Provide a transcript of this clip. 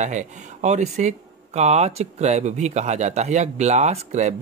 है और इसे कांच क्रैब भी कहा जाता है या ग्लास क्रैब।